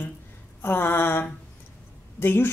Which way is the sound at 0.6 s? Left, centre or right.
Left.